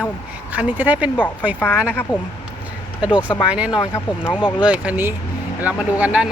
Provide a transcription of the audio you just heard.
ผมคันนี้จะได้เป็นเบาะไฟฟ้านะครับผม สะดวกสบายแน่นอนครับผมน้องบอกเลยคันนี้เดี๋ยวเรามาดูกันด้าน